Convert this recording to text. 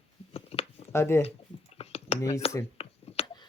Hadi. Neysin?